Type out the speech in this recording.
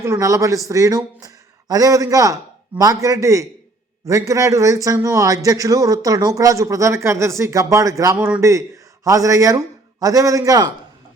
నల్లబల్లి శ్రీను, అదేవిధంగా మాకిరెడ్డి వెంకనాయుడు రైతు సంఘం అధ్యక్షులు రుత్తల నూకరాజు ప్రధాన కార్యదర్శి గబ్బాడ గ్రామం నుండి హాజరయ్యారు. అదేవిధంగా.